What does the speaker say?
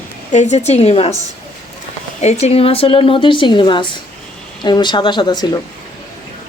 এই যে চিংড়ি মাছ, এই চিংড়ি মাছ হলো নদীর চিংড়ি মাছ, একদম সাদা সাদা ছিল।